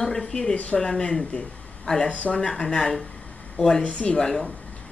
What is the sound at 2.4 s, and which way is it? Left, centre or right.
A woman's voice, centre.